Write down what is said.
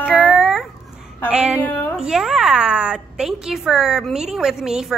How are you? Yeah, thank you for meeting with me for